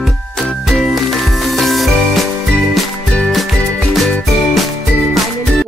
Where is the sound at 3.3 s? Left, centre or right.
Centre.